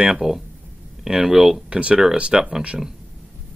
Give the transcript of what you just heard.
Example, and we'll consider a step function.